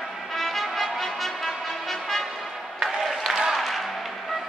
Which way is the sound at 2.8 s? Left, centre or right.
Centre.